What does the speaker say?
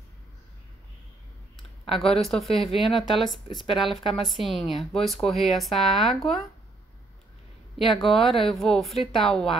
Agora eu estou fervendo até esperar ela ficar macinha. Vou escorrer essa água. E agora eu vou fritar o